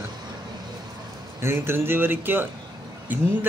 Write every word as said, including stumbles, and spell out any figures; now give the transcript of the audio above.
எனக்கு தெரிஞ்ச வரைக்கும் இந்த.